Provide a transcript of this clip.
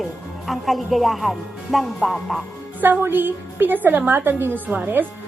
Ang kaligayahan ng bata. Sa huli, pinasalamatan din ni Suarez.